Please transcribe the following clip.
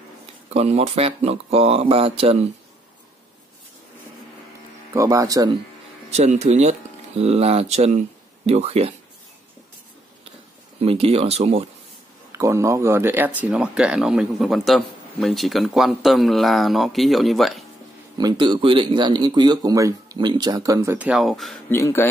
Con MOSFET nó có 3 chân. Có 3 chân. Chân thứ nhất là chân điều khiển, mình ký hiệu là số 1. Còn nó GDS thì nó mặc kệ nó, mình không cần quan tâm. Mình chỉ cần quan tâm là nó ký hiệu như vậy. Mình tự quy định ra những quy ước của mình chả cần phải theo những cái.